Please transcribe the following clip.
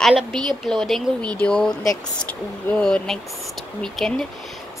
I'll be uploading a video next weekend.